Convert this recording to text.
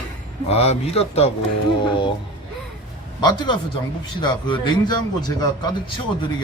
아, 믿었다고. 마트 가서 장 봅시다. 그 냉장고 제가 가득 채워드리겠습니다.